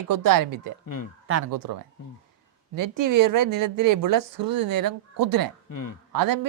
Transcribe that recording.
கொத்த ஆரம்பித்தேன். தான் கொத்துருவேன். நெற்றி வேர்வை நிலத்திலே விழ சிறிது நேரம் கொத்துனேன். அதன்.